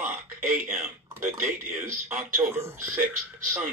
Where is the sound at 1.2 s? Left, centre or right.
Right.